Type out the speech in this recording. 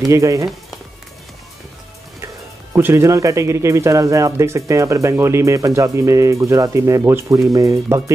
दिए गए हैं। कुछ रीजनल कैटेगरी के भी चैनल्स हैं, आप देख सकते हैं यहाँ पर बंगाली में, पंजाबी में, गुजराती में, भोजपुरी में, भक्ति।